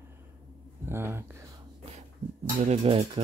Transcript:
Так, дорогая.